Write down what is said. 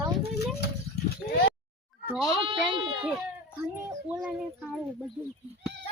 ધોળું pant છે અને ઓલાને કાળું બધું છે.